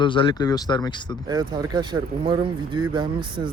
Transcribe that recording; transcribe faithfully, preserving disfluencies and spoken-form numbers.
Özellikle göstermek istedim. Evet arkadaşlar, umarım videoyu beğenmişsiniz.